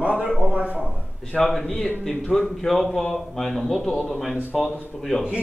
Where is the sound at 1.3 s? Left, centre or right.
Centre.